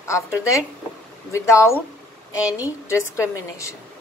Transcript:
After that, without any discrimination.